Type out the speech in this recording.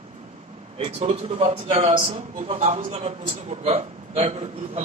এই ছোট ছোট বাচ্চা যারা আছো, কোথাও না বুঝলে আমার প্রশ্ন করবা, দয়া করে ভুল।